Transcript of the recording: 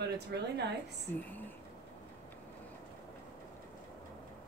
But it's really nice.